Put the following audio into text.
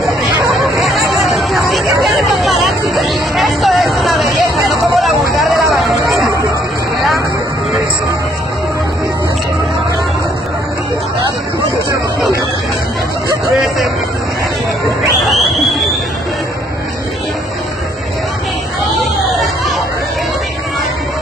Esto es una belleza, no como la vulgar de la Valentina, ¿verdad?